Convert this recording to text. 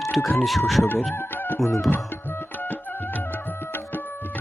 একটুখানি শৈশবের অনুভব।